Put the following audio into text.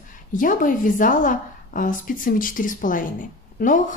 Я бы вязала спицами 4,5, но